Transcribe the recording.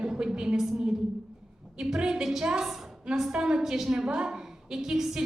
У ходьбі несмілій. І прийде час, настануть ті жнива, яких всі.